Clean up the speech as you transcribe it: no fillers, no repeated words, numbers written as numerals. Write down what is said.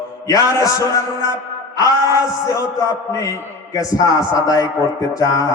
ইয়া রাসূলুল্লাহ, আজ যেহেতু আপনি কেসাস আদায় করতে চান।